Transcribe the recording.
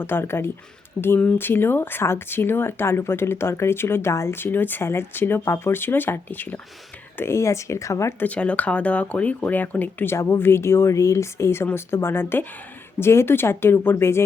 তরকারি, ডিম ছিল, শাক ছিল, একটা আলু পটলের তরকারি ছিল, ডাল ছিল, স্যালাড ছিল, পাঁপড় ছিল, চাটনি ছিল। তো এই আজকের খাবার। তো চলো খাওয়া দাওয়া করি, করে এখন একটু যাব ভিডিও রিলস এই সমস্ত বানাতে। যেহেতু 4টের উপর বেজে।